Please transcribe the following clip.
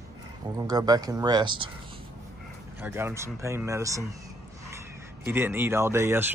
We're gonna go back and rest. I got him some pain medicine. He didn't eat all day yesterday.